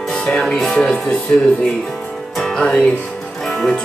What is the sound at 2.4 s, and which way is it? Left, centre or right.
Music, centre.